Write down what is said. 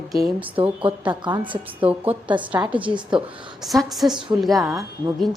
గేమ్స్తో, కొత్త కాన్సెప్ట్స్తో, కొత్త స్ట్రాటజీస్తో సక్సెస్ఫుల్గా ముగించారు.